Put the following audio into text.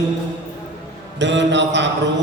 เดินเอาความรู้